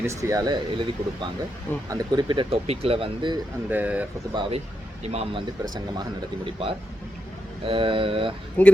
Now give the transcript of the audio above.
மினிஸ்ட்ரியால் எழுதி கொடுப்பாங்க. அந்த குறிப்பிட்ட டொப்பிக்கில் வந்து அந்த ஹுத்பாவை இமாம் வந்து பிரசங்கமாக நடத்தி முடிப்பார். இங்கே.